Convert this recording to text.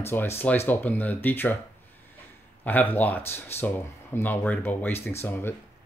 So I sliced open the Ditra. I have lots, so I'm not worried about wasting some of it.